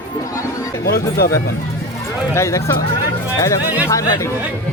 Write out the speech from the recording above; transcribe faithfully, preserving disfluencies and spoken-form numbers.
মোরগ যুদ্ধ হবে এখন। এই দেখছো, এই দেখো, ফায়ার ফাইটিং।